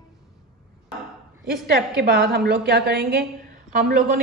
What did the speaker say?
इस स्टेप के बाद हम लोग क्या करेंगे, हम लोगों ने।